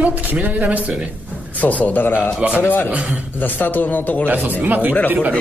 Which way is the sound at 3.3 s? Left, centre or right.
Left.